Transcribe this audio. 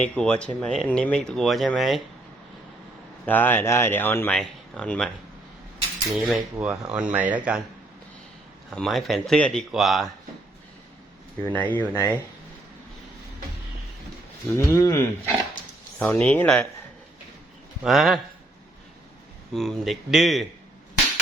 ไม่กลัวใช่ไหม อันนี้ไม่กลัวใช่ไหม ได้ได้เดี๋ยวออนใหม่ออนใหม่ นี้ไม่กลัวออนใหม่แล้วกัน หาไม้แขวนเสื้อดีกว่า อยู่ไหนอยู่ไหน เท่านี้แหละ มา เด็กดื้อ